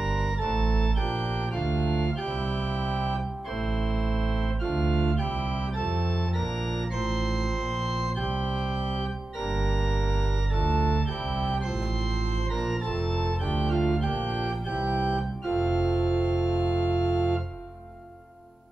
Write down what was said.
(no speech)